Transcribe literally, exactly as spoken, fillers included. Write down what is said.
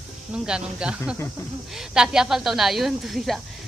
Nunca, nunca. Te hacía falta una I U en tu vida.